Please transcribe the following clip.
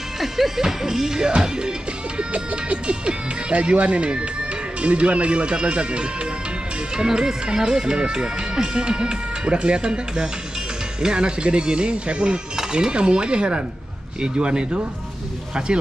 Iya. Kayak Juan ini. Ini Juan lagi loncat-loncat nih. Penerus, penerus. Penerus ya. Udah kelihatan teh, udah. Ini anak segede gini, saya pun ini kamu aja heran. Si Juan itu kasih.